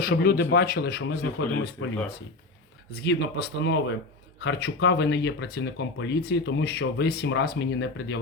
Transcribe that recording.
Щоб люди бачили, що ми Всі в знаходимося в поліції, поліції. Згідно постанови Харчука, ви не є працівником поліції, тому що ви 7 раз мені не пред'явили.